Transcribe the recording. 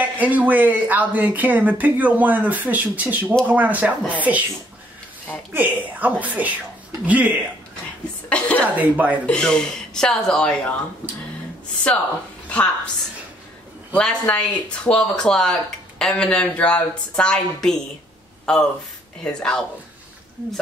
Anywhere out there in Canada and pick you up one of the official tissue. Walk around and say, I'm official. Facts. Yeah, I'm official. Yeah. Shout out to everybody in the building. Shout out to all y'all. So, Pops. Last night, 12 o'clock, Eminem dropped side B of his album.